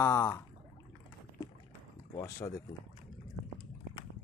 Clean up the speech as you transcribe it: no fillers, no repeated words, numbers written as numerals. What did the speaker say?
বর্ষা দেখুন।